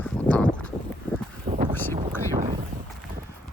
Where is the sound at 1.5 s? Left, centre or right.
Right.